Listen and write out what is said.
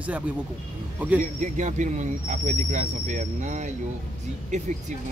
Y ap revoke w. Ok? Gen anpil moun aprè deklarasyon PM nan, yo di efektivman.